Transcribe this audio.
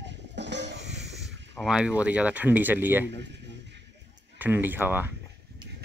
हवाएं भी बहुत ही ज़्यादा ठंडी चली है, ठंडी हवा।